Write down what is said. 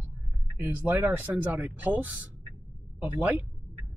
Is LiDAR sends out a pulse of light.